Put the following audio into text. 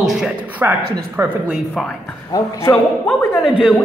Bullshit. Fraction is perfectly fine. Okay. So what we're going to do